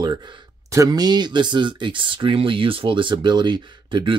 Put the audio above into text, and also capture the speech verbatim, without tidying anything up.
To me, this is extremely useful, this ability to do.